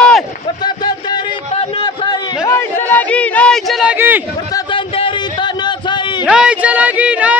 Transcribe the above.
प्रशासन तेरी तानाशाही नहीं चलेगी, नहीं चलेगी। प्रशासन तेरी तानाशाही नहीं चलेगी, नहीं।